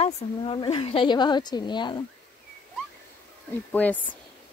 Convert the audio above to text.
Mejor me la hubiera llevado chineada. Y pues.